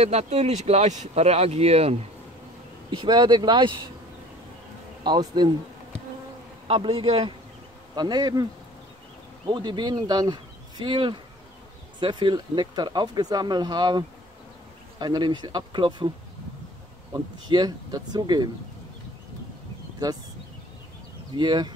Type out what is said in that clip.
Natürlich gleich reagieren. Ich werde gleich aus dem Ablieger daneben, wo die Bienen dann viel, sehr viel Nektar aufgesammelt haben, ein Rähmchen abklopfen und hier dazugeben, dass wir